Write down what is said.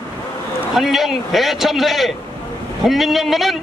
환경 대참사에 국민연금은.